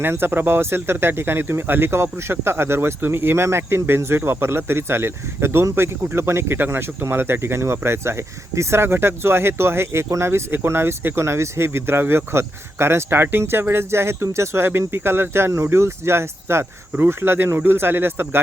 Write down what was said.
पाण्याचा प्रभाव असेल तर त्या ठिकाणी तुम्ही अलिका वापरू शकता, अदरवाईज तुम्ही इमॅमॅक्टिन बेन्झोएट वापरलं तरी चालेल. या दोनपैकी कुठलं पण एक कीटकनाशक तुम्हाला त्या ठिकाणी वापरायचं आहे. तिसरा घटक जो आहे तो आहे 19 19 19 हे विद्राव्य खत. कारण स्टार्टिंगच्या वेळेस जे आहे तुमच्या सोयाबीन पिकाला ज्या नोड्युल्स ज्या असतात, रूट्सला जे नोड्युल्स आलेले असतात.